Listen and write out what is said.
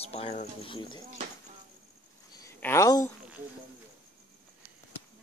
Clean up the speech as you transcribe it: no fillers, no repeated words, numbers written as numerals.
Spire. Ow?